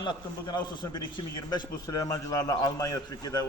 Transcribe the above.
Anlattım bugün Ağustos'un 1 2025 bu Süleymancılarla Almanya, Türkiye'de.